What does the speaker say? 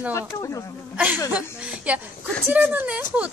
いや、こちらのね、方。